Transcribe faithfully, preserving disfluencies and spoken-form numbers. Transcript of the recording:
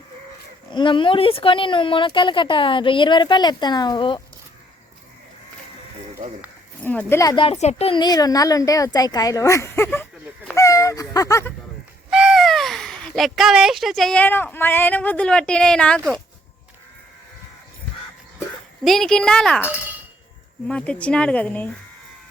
ఇంకా మూడు తీసుకొని నువ్వు మునక్కాయలు కట్ట ఇరవై రూపాయలు ఎత్తున్నావు. వద్దులే, అది ఆడ చెట్టు ఉంది, రెండు నాళ్ళు ఉంటే వచ్చాయి కాయలు. లెక్క వేస్ట్ చెయ్యను, మా నాయన బుద్ధులు పట్టినాయి నాకు. దీనికి ఉండాలా? మా తెచ్చినాడు కదా నీ.